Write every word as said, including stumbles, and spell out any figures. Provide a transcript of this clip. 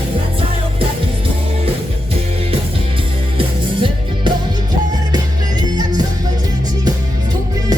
Wracają ptaki z gór. Termin goni termin, my jak ślepe dzieci zgubili.